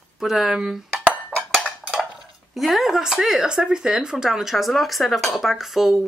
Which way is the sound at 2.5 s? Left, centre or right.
Centre.